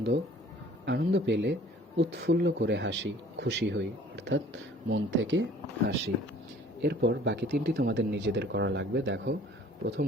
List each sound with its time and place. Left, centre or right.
0.9 s speech: right